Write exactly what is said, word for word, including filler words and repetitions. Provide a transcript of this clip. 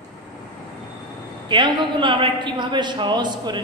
এই অঙ্কগুলো আমরা কিভাবে সহজ করে।